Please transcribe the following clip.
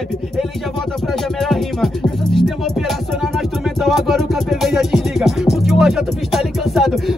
Ele já volta pra já melhor rima. E o seu sistema operacional na instrumental, agora o KPV já desliga. Porque o AJ freestyle cansado.